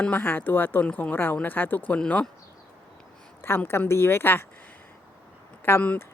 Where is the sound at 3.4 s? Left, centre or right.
Left.